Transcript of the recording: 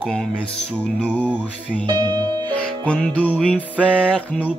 Começo no fim, quando o inferno.